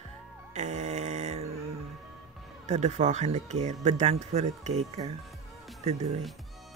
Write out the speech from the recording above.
En tot de volgende keer. Bedankt voor het kijken. Doei doei.